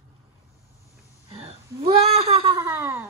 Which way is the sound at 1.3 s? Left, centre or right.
Centre.